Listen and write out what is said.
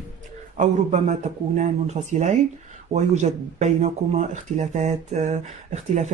أو ربما تكونان منفصلين ويوجد بينكما اختلافات.